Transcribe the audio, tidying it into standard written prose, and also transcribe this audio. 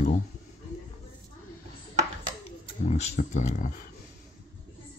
I'm going to snip that off.